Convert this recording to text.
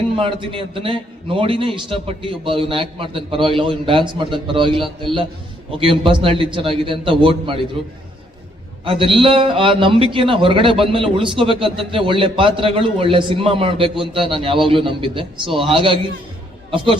ಮಾಡ್ತೀನಿ ಅಂತಾನೆ ನೋಡಿನೇ ಇಷ್ಟಪಟ್ಟು, ಒಬ್ಬ ಇವ್ನು ಆಕ್ಟ್ ಮಾಡ್ತಾನೆ ಪರವಾಗಿಲ್ಲ, ಇವ್ನು ಡ್ಯಾನ್ಸ್ ಮಾಡ್ತಾನೆ ಪರವಾಗಿಲ್ಲ ಅಂತೆಲ್ಲ, ಓಕೆ, ಇವ್ನ ಪರ್ಸನಾಲಿಟಿ ಚೆನ್ನಾಗಿದೆ ಅಂತ ವೋಟ್ ಮಾಡಿದ್ರು. ಅದೆಲ್ಲ ಆ ನಂಬಿಕೆನ ಹೊರಗಡೆ ಬಂದ್ಮೇಲೆ ಉಳಿಸ್ಕೋಬೇಕಂತಂದ್ರೆ ಒಳ್ಳೆ ಪಾತ್ರಗಳು, ಒಳ್ಳೆ ಸಿನಿಮಾ ಮಾಡಬೇಕು ಅಂತ ನಾನು ಯಾವಾಗ್ಲೂ ನಂಬಿದ್ದೆ. ಸೊ ಹಾಗಾಗಿ ಅಫ್ಕೋರ್ಸ್.